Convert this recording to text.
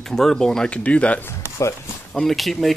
Convertible, and I can do that, but I'm going to keep making.